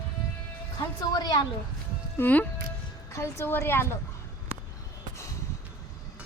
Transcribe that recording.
खालचं वरी आलं. हम्म? खालचं वरी आलं.